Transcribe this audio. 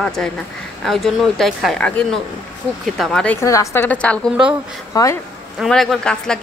যায় না, ওই জন্য ওইটাই খাই। আগে খুব খেতাম। আর এখানে রাস্তাঘাটে চাল কুমড়ো হয়, আমার একবার গাছ লাগিয়ে।